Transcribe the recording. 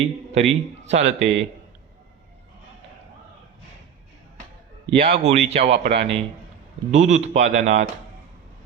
तरी चालते. या गोळीच्या वापराने दूध उत्पादनात.